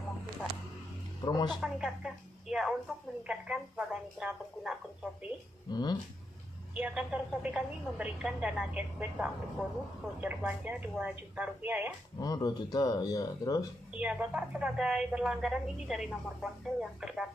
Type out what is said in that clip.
Promosi, Pak. Promosi. Untuk meningkatkan, ya, untuk meningkatkan sebagai mitra pengguna akun Shopee. Ya, kantor Shopee kami memberikan dana cashback, Pak, untuk bonus voucher belanja 2 juta rupiah ya. Oh, 2 juta ya, terus? Ya, Bapak sebagai berlangganan ini dari nomor ponsel yang terdaftar.